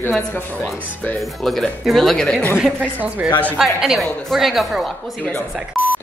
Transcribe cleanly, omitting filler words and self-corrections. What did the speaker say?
He wants to go for a walk. Face, babe. Look at it. You really? Look at it. Ew, it probably smells weird. Guys, you can't cuddle this side. All right, anyway, we're going to go for a walk. We'll see you guys in a sec.